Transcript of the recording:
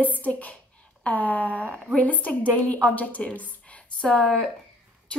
Realistic daily objectives. So to